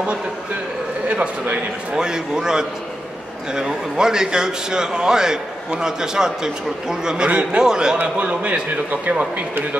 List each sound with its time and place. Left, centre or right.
1.0 s a man's voice: right
7.2 s a man's voice: right
8.0 s a man's voice: right